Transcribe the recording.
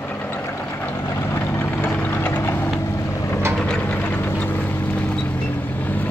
(no speech)